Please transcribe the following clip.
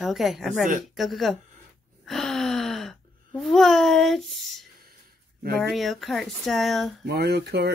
Okay, I'm ready. Go, go, go. What? Mario Kart style. Mario Kart.